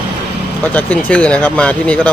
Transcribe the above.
ก็จะขึ้นชื่อนะครับ มาที่นี่ก็ต้อง